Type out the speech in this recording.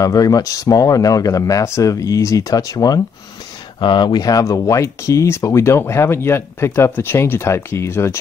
Very much smaller. Now we've got a massive EasyTouch one. We have the white keys, but we haven't yet picked up the change of type keys or the